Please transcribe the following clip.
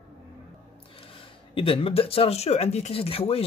إذا مبدأ الترجع عندي ثلاثة الحوايج.